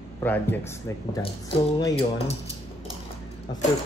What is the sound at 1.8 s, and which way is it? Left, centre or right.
Speech, centre.